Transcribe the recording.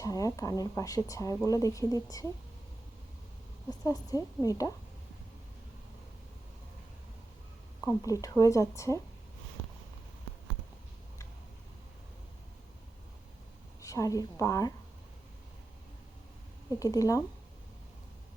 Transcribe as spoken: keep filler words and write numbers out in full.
ছায়া, কানের পাশের ছায়াগুলো দেখিয়ে দিচ্ছি। আস্তে আস্তে মেয়েটা কমপ্লিট হয়ে যাচ্ছে। শাড়ির পাড় এঁকে দিলাম।